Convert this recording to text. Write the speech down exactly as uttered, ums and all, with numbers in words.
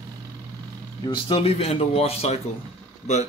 You will still leave it in the wash cycle, but